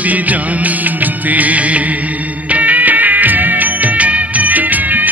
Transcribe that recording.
জানতে।